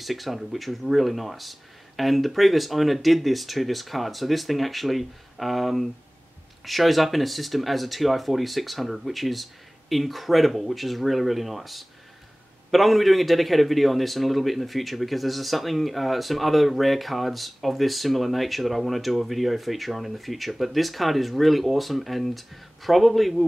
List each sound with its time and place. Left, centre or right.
0.0 s a man's voice: centre